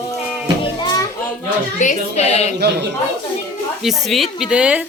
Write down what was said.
Bir sweet, bir de.